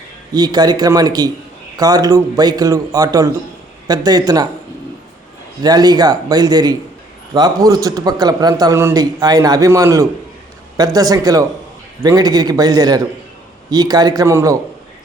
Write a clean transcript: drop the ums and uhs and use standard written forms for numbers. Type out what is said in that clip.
ఈ కార్యక్రమానికి కార్లు, బైకులు, ఆటోలు పెద్ద ఎత్తున ర్యాలీగా బయలుదేరి రాపూరు చుట్టుపక్కల ప్రాంతాల నుండి ఆయన అభిమానులు పెద్ద సంఖ్యలో వెంకటగిరికి బయలుదేరారు. ఈ కార్యక్రమంలో.